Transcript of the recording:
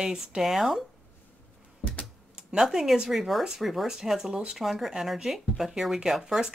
Face down. Nothing is reversed. Reversed has a little stronger energy, but here we go. First